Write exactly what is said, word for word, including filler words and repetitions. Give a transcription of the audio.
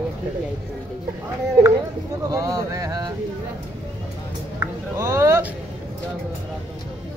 ओ।